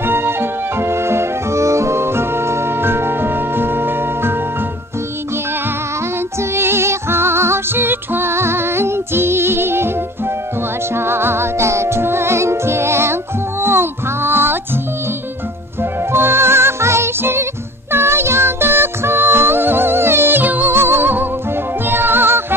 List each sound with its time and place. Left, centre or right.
0.0 s music: right
6.5 s music: right
15.8 s music: right